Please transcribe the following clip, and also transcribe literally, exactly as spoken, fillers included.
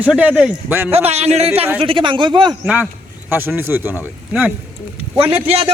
পাঁচশো টাকা দেই। ভাই। এ ভাই, আনি এটা পাঁচশো টাকা ভাঙ হইব? না। পাঁচশো নিচে হইতো না ভাই। না। অন্য টিয়া।